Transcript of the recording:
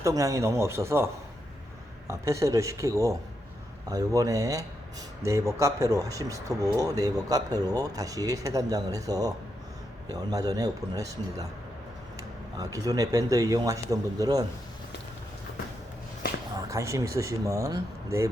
활동량이 너무 없어서 폐쇄를 시키고 요번에 네이버 카페로 하심스토브 네이버 카페로 다시 새 단장을 해서 얼마 전에 오픈을 했습니다. 기존에 밴드 이용하시던 분들은 관심 있으시면 네이버